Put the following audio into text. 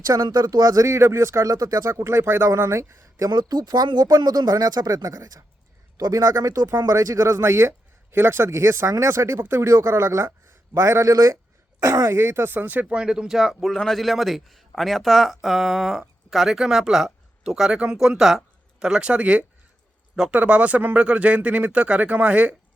च्या नंतर तू हा जरी EWS काढला तर त्याचा कुठलाही फायदा होणार नाही. त्यामुळे तू फॉर्म ओपनमधून भरण्याचा प्रयत्न करायचा. तो बिनाकामी तो फॉर्म भरायची गरज नाही आहे, हे लक्षात घे. हे सांगण्यासाठी फक्त व्हिडिओ करावा लागला. बाहेर आलेलो आहे. हे इथं सनसेट पॉईंट आहे तुमच्या बुलढाणा जिल्ह्यामध्ये. आणि आता कार्यक्रम आहे आपला, तो कार्यक्रम कोणता तर लक्षात घे, डॉक्टर बाबासाहेब आंबेडकर जयंतीनिमित्त कार्यक्रम आहे.